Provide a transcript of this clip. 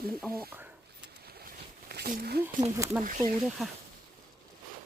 มันออก โอ้ยมีเห็ดมันปูด้วยค่ะ